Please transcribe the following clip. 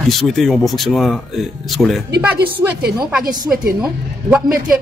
Li swete yon bon fonksyonman eskolè. Li pa gen swete non, pa gen swete non. W ap mete.